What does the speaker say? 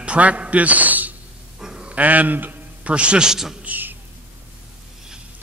Practice and persistence.